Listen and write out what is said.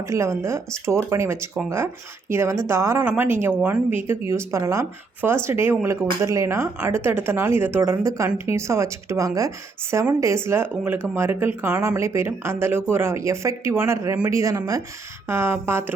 பாட்டிலில் வந்து ஸ்டோர் பண்ணி வச்சுக்கோங்க. இதை வந்து தாராளமாக நீங்கள் 1 வீக்குக்கு யூஸ் பண்ணலாம். ஃபர்ஸ்ட் டே உங்களுக்கு உதிரலைன்னா அடுத்தடுத்த நாள் இதை தொடர்ந்து கண்டினியூஸாக வச்சுக்கிட்டு வாங்க. 7 டேஸில் உங்களுக்கு மருக்கள் காணாமலே போயிடும். அந்தளவுக்கு ஒரு எஃபெக்டிவான ரெமெடி தான் நம்ம பார்த்துருக்கோம்.